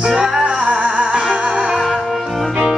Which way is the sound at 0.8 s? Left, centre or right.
Centre.